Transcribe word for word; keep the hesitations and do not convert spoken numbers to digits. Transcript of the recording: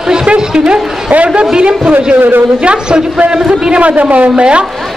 altmış beş günü orada bilim projeleri olacak. Çocuklarımızı bilim adamı olmaya,